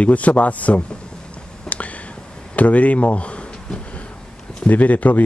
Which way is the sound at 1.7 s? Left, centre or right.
Left.